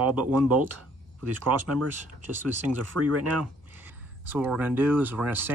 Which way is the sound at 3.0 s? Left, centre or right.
Right.